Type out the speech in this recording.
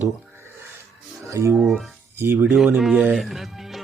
ಈ ವಿಡಿಯೋ ನಿಮಗೆ.